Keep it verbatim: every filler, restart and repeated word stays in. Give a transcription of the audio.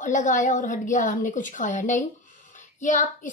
लगाया और हट गया, हमने कुछ खाया नहीं। ये आप इस।